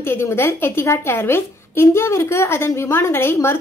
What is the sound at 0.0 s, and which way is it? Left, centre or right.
A woman's voice, left.